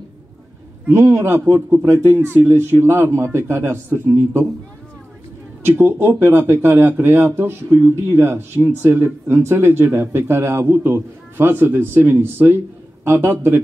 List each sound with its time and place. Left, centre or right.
0.9 s a man's voice: right
5.8 s speech: right